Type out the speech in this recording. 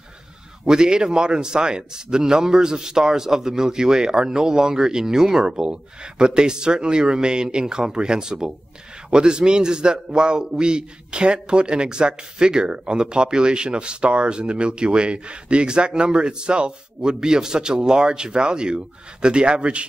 With the aid of modern science, the numbers of stars of the Milky Way are no longer innumerable, but they certainly remain incomprehensible. What this means is that while we can't put an exact figure on the population of stars in the Milky Way, the exact number itself would be of such a large value that the average